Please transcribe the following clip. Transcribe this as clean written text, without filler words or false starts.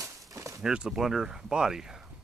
Here's the blender body.